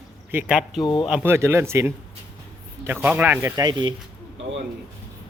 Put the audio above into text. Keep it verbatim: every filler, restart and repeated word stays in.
พิกัดอยู่อำเภอเจริญศิลป์ เจ้าของร้านก็ใจดี เอาอัน